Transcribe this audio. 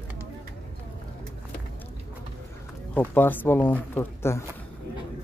Xo'p, bars balon 4 ta.